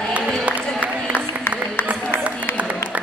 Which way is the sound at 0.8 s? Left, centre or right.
Left.